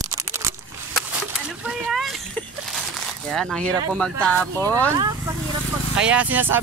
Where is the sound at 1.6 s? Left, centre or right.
Centre.